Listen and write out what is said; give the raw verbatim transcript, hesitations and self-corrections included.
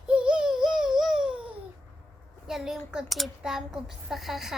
เย้เย้เย้ อย่าลืมกดติดตามกด subscribe.